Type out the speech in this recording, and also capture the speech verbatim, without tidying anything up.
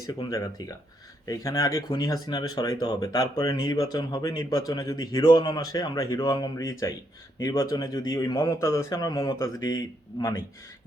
কোন জায়গা থেকে? এইখানে আগে খুনি হাসিনারে সরাইতে হবে, তারপরে নির্বাচন হবে। নির্বাচনে যদি হিরো আলম আসে, আমরা হিরো আলমরই চাই। নির্বাচনে যদি ওই মমতাজ আসে, আমরা মমতাজরই মানি।